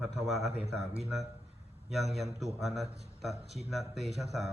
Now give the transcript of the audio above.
Upaddavā asesā vinayaṃ yantu anantajinatejasā.